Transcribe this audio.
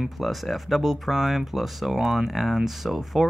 Plus f double prime plus so on and so forth.